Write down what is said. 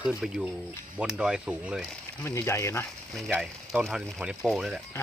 ขึ้นไปอยู่บนดอยสูงเลย มันใหญ่ๆนะ ไม่ใหญ่ ต้นเท่าหัวนิ้วโป้งนี่แหละ